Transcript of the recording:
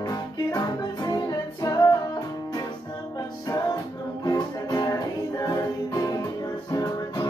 Que rompe el silencio. ¿Qué está pasando? Que esta caída divina se ha vuelto.